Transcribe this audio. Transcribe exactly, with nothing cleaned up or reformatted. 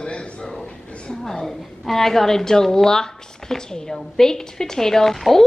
It is though. Is it And I got a deluxe potato, baked potato. Oh.